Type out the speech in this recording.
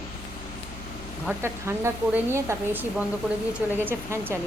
ঘরটা ঠান্ডা করে নিয়ে তারপরে এসি বন্ধ করে দিয়ে চলে গেছে ফ্যান চালিয়ে।